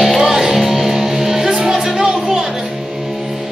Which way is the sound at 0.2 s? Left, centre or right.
Centre.